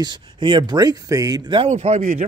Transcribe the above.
And you have break fade, that would probably be the